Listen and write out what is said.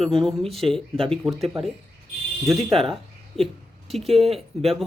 মরুভূমি সে দাবি করতে পারে যদি তারা একটিকে ব্যবহার।